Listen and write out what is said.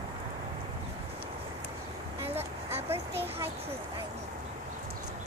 A birthday haiku, I mean.